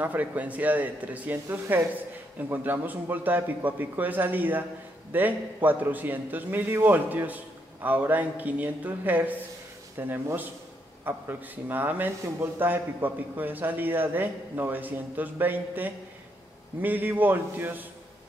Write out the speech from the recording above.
Una frecuencia de 300 Hz encontramos un voltaje pico a pico de salida de 400 milivoltios. Ahora en 500 Hz tenemos aproximadamente un voltaje pico a pico de salida de 920 milivoltios.